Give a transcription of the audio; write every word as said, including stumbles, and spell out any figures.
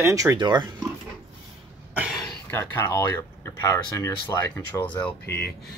Entry door. Got kind of all your, your power center, your slide controls, L P.